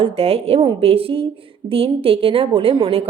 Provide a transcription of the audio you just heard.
দেয় এবং বেশি দিন টেকে না বলে মনে।